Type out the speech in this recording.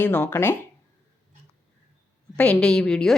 നോക്കണേ. അപ്പോൾ എന്റെ ഈ വീഡിയോ.